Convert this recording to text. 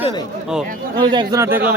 ও, ওই যে একজনের দেখলাম।